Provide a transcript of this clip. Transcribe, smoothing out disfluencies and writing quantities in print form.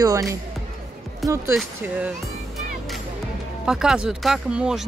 Они. Ну, то есть показывают, как можно.